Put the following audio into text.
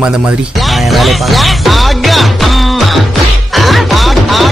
அந்த மாதிரி நான் என் வேலையை பார்க்குறேன்.